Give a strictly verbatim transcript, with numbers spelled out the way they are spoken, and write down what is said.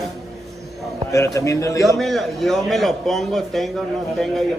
Pero también le digo, Yo me lo, yo me lo pongo, tenga o no tenga, yo.